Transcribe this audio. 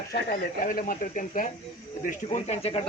लक्षात आलं त्यावेळेला मात्र त्यांचा दृष्टिकोन त्यांच्याकडे.